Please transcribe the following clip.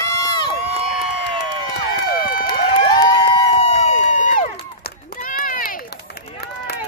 Nice!